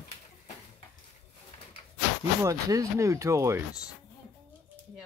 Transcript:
He wants his new toys. Yeah.